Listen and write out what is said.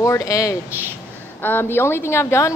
Board edge. The only thing I've done